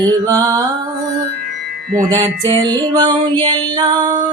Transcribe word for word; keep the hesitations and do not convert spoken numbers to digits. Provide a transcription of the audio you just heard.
செல்வா முதற் செல்வம் எல்லாம்.